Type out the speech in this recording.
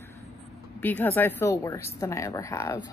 Because I feel worse than I ever have.